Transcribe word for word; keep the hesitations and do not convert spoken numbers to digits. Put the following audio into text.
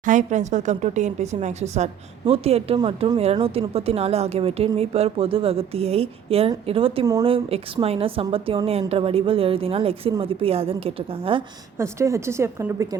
Hi friends, welcome to T N P S C Maths Wizard. நூற்றி எட்டு மற்றும் இரநூத்தி முப்பத்தி நாலு ஆகியவற்றின் மீப்பெரு பொது வகுத்தியை இருபத்தி மூணு எக்ஸ் மைனஸ் ஐம்பத்தி ஒன்று என்ற வடிவில் எழுதினால் எக்ஸின் மதிப்பு யாதுன்னு கேட்டிருக்காங்க. ஃபஸ்ட்டு ஹெச்சிஎஃப் கண்டுபிடிக்கணும்.